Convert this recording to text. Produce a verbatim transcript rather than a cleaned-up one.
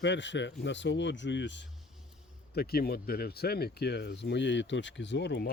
Перше насолоджуюсь таким от деревцем, яке, з моєї точки зору,